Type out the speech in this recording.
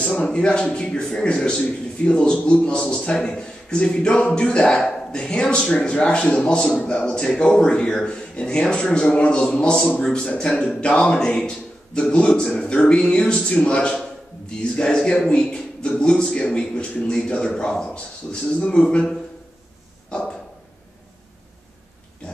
You actually keep your fingers there so you can feel those glute muscles tightening. Because if you don't do that, the hamstrings are actually the muscle group that will take over here, and hamstrings are one of those muscle groups that tend to dominate the glutes. And if they're being used too much, these guys get weak, the glutes get weak, which can lead to other problems. So this is the movement. Up, down.